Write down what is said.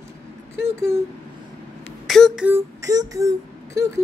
Cuckoo. Cuckoo, cuckoo. Cuckoo.